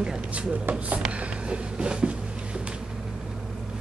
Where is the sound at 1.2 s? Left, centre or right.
Right.